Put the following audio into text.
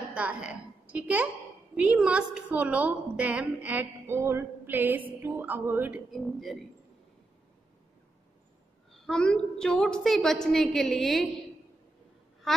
करता है, ठीक है। We must follow them at all place to avoid injury. हम चोट से बचने के लिए हर